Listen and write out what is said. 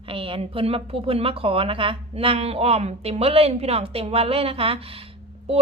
ให้อันเพิ่นมาผู้เพิ่นมาขอนะคะนั่งอ้อมเต็มหมดเลยพี่น้องเต็มวัดเลยนะคะ ปู่